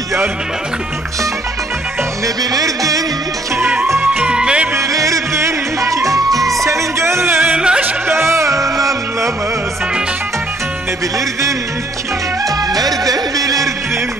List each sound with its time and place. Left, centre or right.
2.2 s music: right
3.5 s music: right
4.2 s music: centre
4.7 s music: right
7.4 s music: centre
8.1 s music: right
12.4 s music: right